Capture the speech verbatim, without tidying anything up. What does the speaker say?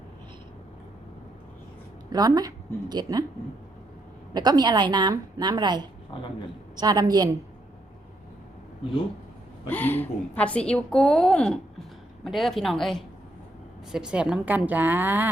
ร้อนไหม อืม เก็ดนะ อืม แล้วก็มีอะไรน้ำน้ำอะไร ชาดำเย็น ชาดำเย็น Und du? ผัดซีอิ๊วกุ้ง ผัดซีอิ๊วกุ้ง มาเด้อพี่น้องเอ้ยแซ่บๆน้ำกันจ้า